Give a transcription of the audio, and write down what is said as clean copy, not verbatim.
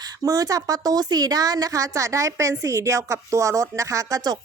มือจับประตูสีด้านนะคะ จะได้เป็นสีเดียวกับตัวรถนะคะ กระจก